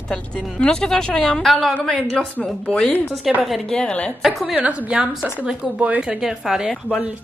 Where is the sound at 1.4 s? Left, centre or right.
Centre.